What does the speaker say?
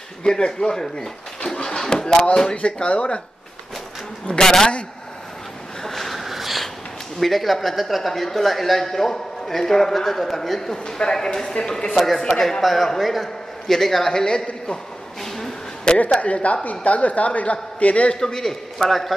Lleno de closet, mire. Lavadora y secadora. Garaje. Mire que la planta de tratamiento la entró la planta de tratamiento. Para que no esté, porque se para afuera. Tiene garaje eléctrico. Él le estaba pintando, estaba arreglando. Tiene esto, mire, para